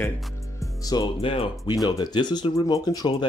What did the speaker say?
Okay, so now we know that this is the remote control that